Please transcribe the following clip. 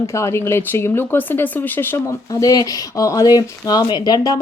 കാര്യങ്ങളെ ചെയ്യും. ലൂക്കോസിന്റെ സുവിശേഷം അതേ ആമേൻ 2-ാം.